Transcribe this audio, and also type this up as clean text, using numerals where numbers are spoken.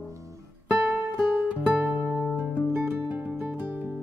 (no speech)